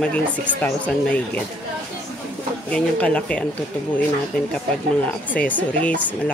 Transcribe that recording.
Maging 6,000 mahigit. Ganyan kalaki ang tutubuin natin kapag mga accessories.